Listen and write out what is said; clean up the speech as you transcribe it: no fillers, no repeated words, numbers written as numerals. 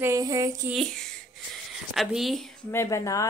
रहे हैं कि अभी मैं बना।